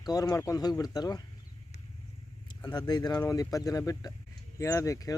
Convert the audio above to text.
Cover ಮಾಡ್ಕೊಂಡು ಹೋಗಿಬಿಡ್ತಾರೆ. ಒಂದು 15 ದಿನ, ಒಂದು 20 ದಿನ ಬಿಟ್ಟು ಹೇಳಬೇಕು.